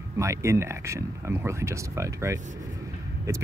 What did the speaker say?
My inaction, I'm morally justified, right? It's